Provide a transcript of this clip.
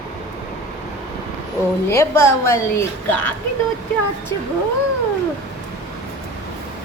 ওলে বাবালে, কাকে ধরতে যাচ্ছে গো?